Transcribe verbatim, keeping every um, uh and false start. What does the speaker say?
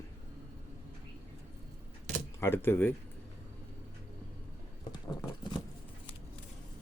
அடுத்தது.